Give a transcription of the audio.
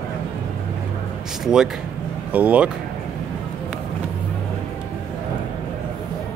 Slick look.